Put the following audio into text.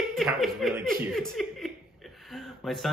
That was really cute. My son.